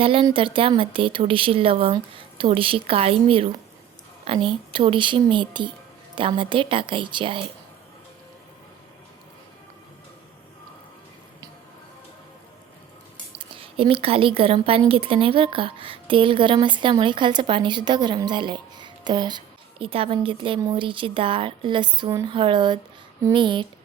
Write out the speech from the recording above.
झाल्यानंतर त्यामध्ये थोडीशी लवंग, थोडीशी काळी मिरू आणि थोडीशी मेथी त्यामध्ये टाकायची आहे. हे मी खाली गरम पाणी घेतलं नाही बरं का, तेल गरम असल्यामुळे खालचं पाणीसुद्धा गरम झालं आहे. तर इथं आपण घेतले मोहरीची डाळ, लसूण, हळद, मीठ.